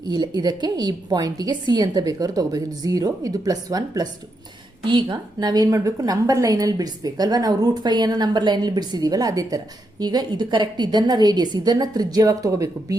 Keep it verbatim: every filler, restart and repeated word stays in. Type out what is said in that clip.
ಇಲ್ಲ ಇದಕ್ಕೆ ಈ ಪಾಯಿಂಟಿಗೆ ಸಿ ಅಂತ ಬೇಕಾದ್ರೂ ತಗೋಬೇಕು. ಝೀರೋ, ಇದು plus one, plus two. ಈಗ ನಾವೇನು ಮಾಡಬೇಕು? ನಂಬರ್ ಲೈನಲ್ಲಿ ಬಿಡಿಸ್ಬೇಕಲ್ವಾ? ನಾವು ರೂಟ್ ಫೈವ್ ಅನ್ನು ನಂಬರ್ ಲೈನಲ್ಲಿ ಬಿಡಿಸಿದೀವಲ್ಲ, ಅದೇ ಥರ. ಈಗ ಇದು ಕರೆಕ್ಟ್. ಇದನ್ನ ರೇಡಿಯಸ್, ಇದನ್ನ ತ್ರಿಜ್ಯವಾಗಿ ತಗೋಬೇಕು. ಬಿ.